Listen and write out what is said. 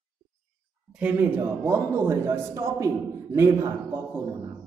থেমে যাওয়া, বন্ধ হয়ে যাওয়া, স্টপিং, নেভার কখনো না।